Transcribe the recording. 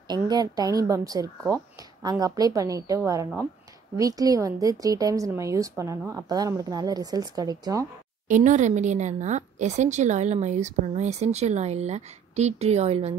எங்கே tiny bumps இருக்கோ அங்கே அப்ளை பண்ணிட்டு வரணும். வீக்லி வந்து 3 டைம்ஸ் நம்ம யூஸ் பண்ணணும். அப்போ தான் நம்மளுக்கு நல்ல ரிசல்ட்ஸ் கிடைக்கும். இன்னொரு ரெமெடி என்னென்னா எசென்ஷியல் ஆயில் நம்ம யூஸ் பண்ணணும். எசென்ஷியல் ஆயிலில் tea tree oil வந்து.